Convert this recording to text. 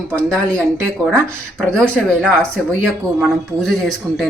పొందాలి అంటే కూడా ప్రదోష వేళ ఆ శివయ్యకు మనం పూజ చేసుకుంటే.